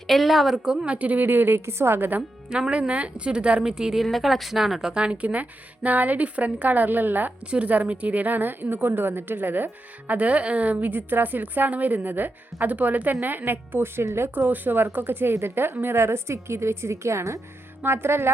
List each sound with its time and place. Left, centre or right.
0.1 s a woman's voice: centre
0.9 s speech: right
2.5 s a woman's voice: centre; by 14.3 s right
14.3 s a woman's voice: right
17.8 s a woman's voice: right